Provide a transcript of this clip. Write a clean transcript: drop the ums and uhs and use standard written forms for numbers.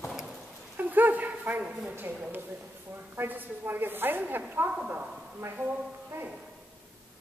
I'm good, finally. I'm gonna take a little bit before. I just want to get, I didn't have Taco Bell in my whole thing.